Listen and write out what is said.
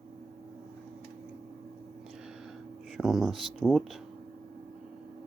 Що у нас тут?